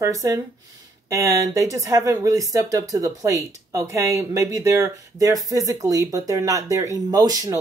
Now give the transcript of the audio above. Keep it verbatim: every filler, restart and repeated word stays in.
Person, and they just haven't really stepped up to the plate, okay? Maybe they're there physically, but they're not there emotionally.